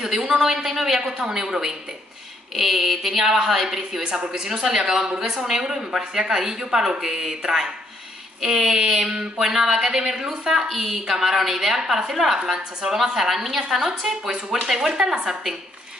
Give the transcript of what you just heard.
De 1,99 y ha costado 1,20 €. Tenía la bajada de precio esa, porque si no salía cada hamburguesa 1 euro y me parecía carillo para lo que trae. Pues nada, que es de merluza y camarones, ideal para hacerlo a la plancha. Se lo vamos a hacer a las niñas esta noche, pues su vuelta y vuelta en la sartén.